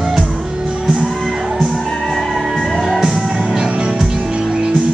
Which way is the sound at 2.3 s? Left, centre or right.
Centre.